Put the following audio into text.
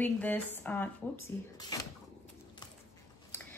Doing this on, whoopsie.